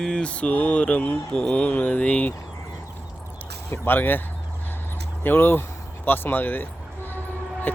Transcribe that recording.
சோரம் போனதை பாருங்க, எவ்வளோ பாசமாகுது.